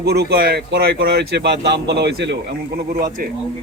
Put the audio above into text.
গরু ক্রয় করা হয়েছে বা দাম বলা হয়েছিল এমন কোনো গরু আছে?